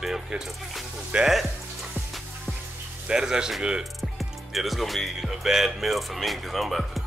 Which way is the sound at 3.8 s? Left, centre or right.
Centre.